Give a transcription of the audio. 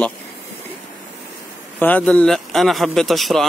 فهذا اللي أنا حبيت أشرح.